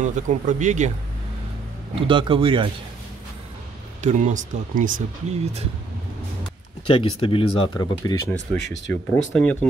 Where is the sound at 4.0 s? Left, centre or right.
Right.